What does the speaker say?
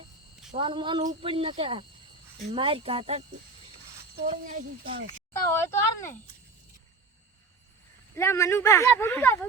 Phone મોન ઉપડી નકે માર કાતર તોડી નાખી તો હોય તો હાર ને. લે મનુબા. ભગુબા.